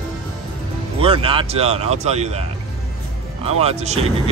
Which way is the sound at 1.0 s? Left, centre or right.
Centre.